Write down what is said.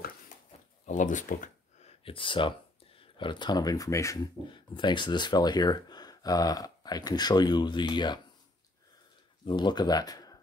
I love this book. It's got a ton of information. And thanks to this fella here, I can show you the look of that.